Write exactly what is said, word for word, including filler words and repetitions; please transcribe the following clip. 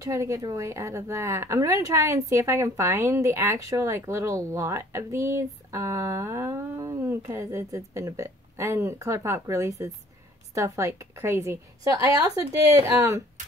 Try to get away out of that. I'm gonna try and see if I can find the actual like little lot of these, um, because it's, it's been a bit, and ColourPop releases stuff like crazy. So I also did um.